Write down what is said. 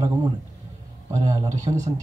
La comuna. Para la región de Santiago.